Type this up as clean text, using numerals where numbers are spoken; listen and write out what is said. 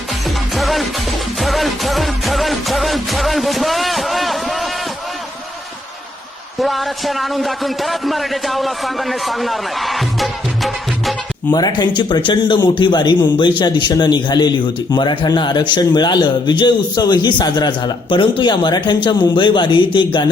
छगन छगन छगन छगन छगन छगन भुजबळ, तुला आरक्षण आणून दाखवून तरच मराठ्याच्या अवलाद सांगणार नाही, सांगणार नाही. मराठ्यांची प्रचंड मोठी वारी मुंबईच्या दिशेनं निघालेली होती. मराठ्यांना आरक्षण मिळालं, विजय उत्सवही साजरा झाला. परंतु या मराठ्यांच्या मुंबई वारीत एक गाणं.